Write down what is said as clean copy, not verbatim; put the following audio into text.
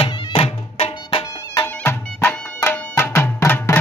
(no speech)